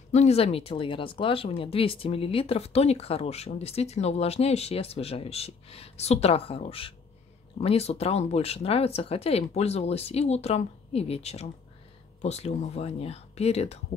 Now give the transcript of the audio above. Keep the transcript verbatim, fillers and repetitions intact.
Но не заметила я разглаживания. двести миллилитров. Тоник хороший. Он действительно увлажняющий и освежающий. С утра хороший. Мне с утра он больше нравится, хотя им пользовалась и утром, и вечером после умывания, перед.